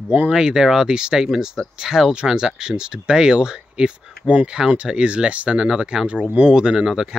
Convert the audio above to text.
Why there are these statements that tell transactions to bail if one counter is less than another counter or more than another counter.